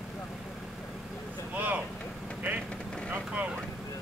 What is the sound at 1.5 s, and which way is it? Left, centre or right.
Speech, right.